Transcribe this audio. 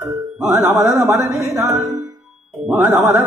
Ma da ma da ma da ni da ma da ma da.